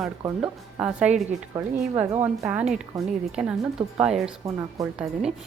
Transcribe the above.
ಮಾಡಿಕೊಂಡು ಸೈಡ್ಗೆ ಇಟ್ಕೊಳ್ಳಿ. ಇವಾಗ ಒಂದು ಪ್ಯಾನ್ ಇಟ್ಕೊಂಡು ಇದಕ್ಕೆ ನಾನು ತುಪ್ಪ 2 ಸ್ಪೂನ್ ಹಾಕ್ಕೊಳ್ತಾ ಇದ್ದೀನಿ.